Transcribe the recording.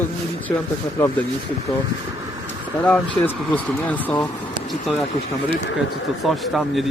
Nie liczyłem tak naprawdę nic, tylko starałem się, jest po prostu mięso, czy to jakąś tam rybkę, czy to coś tam, nie.